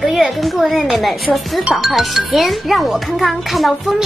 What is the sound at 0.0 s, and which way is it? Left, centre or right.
A child's voice, centre.